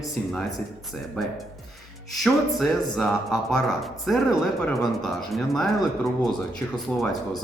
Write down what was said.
17CB. Що це за апарат? Це реле перевантаження на електровозах чехословацького.